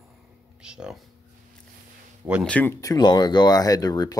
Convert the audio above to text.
So, wasn't too long ago I had to replace.